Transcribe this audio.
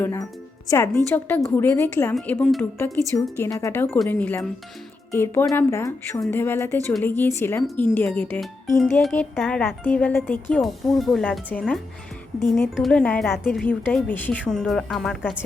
না। চাঁদনি চকটা ঘুরে দেখলাম এবং টুকটাক কিছু কেনাকাটাও করে নিলাম। এরপর আমরা সন্ধেবেলাতে চলে গিয়েছিলাম ইন্ডিয়া গেটে। ইন্ডিয়া গেটটা রাত্রিবেলাতে কি অপূর্ব লাগছে না? দিনের তুলনায় রাতের ভিউটাই বেশি সুন্দর আমার কাছে।